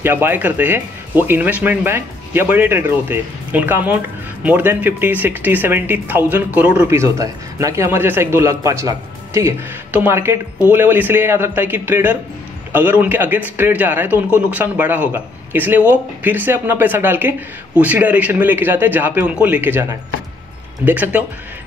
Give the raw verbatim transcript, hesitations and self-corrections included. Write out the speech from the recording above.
या बाय करते हैं वो इन्वेस्टमेंट बैंक या बड़े ट्रेडर होते हैं। उनका amount more than fifty, sixty, seventy thousand crore rupees होता है, ना कि हमारे जैसा एक दो लाख पाँच लाख, ठीक है। तो मार्केट वो लेवल इसलिए याद रखता है कि ट्रेडर अगर उनके अगेंस्ट ट्रेड जा रहा है तो उनको नुकसान बड़ा होगा, इसलिए वो फिर से अपना पैसा डाल के उसी डायरेक्शन में लेके जाते हैं जहां पे उनको लेके जाना है। देख सकते हो।